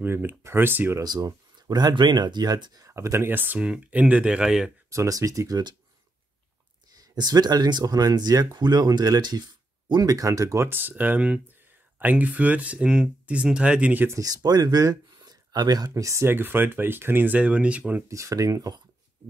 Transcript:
Mit Percy oder so. Oder halt Reyna, die halt aber dann erst zum Ende der Reihe besonders wichtig wird. Es wird allerdings auch noch ein sehr cooler und relativ unbekannter Gott eingeführt in diesem Teil, den ich jetzt nicht spoilern will, aber er hat mich sehr gefreut, weil ich kann ihn selber nicht und ich fand ihn auch